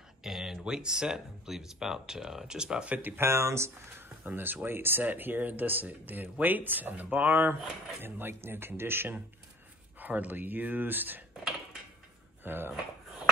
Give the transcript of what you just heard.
And weight set, I believe it's about just about 50 pounds on this weight set here. This is the weight and the bar in like new condition, hardly used.